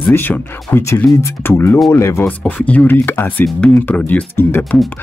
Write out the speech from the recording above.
Which leads to low levels of uric acid being produced in the poop.